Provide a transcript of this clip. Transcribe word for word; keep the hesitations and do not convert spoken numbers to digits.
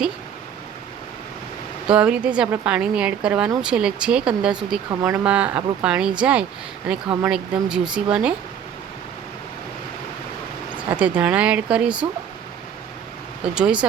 તો આવી રીતે જ આપણે પાણીને એડ કરવાનું છે, એટલે છેક અંદર સુધી ખમણમાં આપણું પાણી જાય અને ખમણ એકદમ જ્યુસી બને. સાથે ધાણા એડ કરીશું. તો જોઈ.